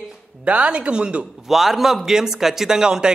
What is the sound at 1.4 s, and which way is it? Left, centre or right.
A man's voice, centre.